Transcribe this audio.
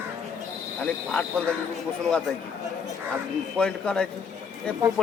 आणि 8-15 दिवस बसून वाचायची आणि पॉईंट काढायची. हे पोपट.